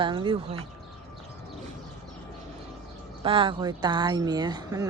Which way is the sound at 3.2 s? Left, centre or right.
Centre.